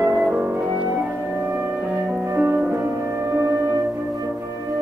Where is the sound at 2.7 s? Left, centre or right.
Right.